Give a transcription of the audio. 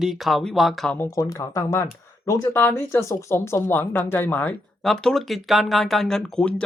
ดีข่าววิวาห์ข่าวมงคลข่าวตั้งมั่นดวงชะตานี้จะสุขสมสมหวังดังใจหมายนะครับธุรกิจการงานการเงินคุณจะ